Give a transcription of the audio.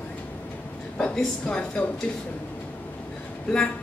But this sky felt different. Black.